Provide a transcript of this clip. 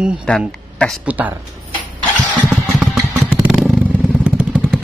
Dan tes putar.